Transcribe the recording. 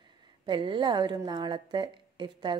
അപ്പം എല്ലാവരും നാളത്തെ ഇഫ്താർ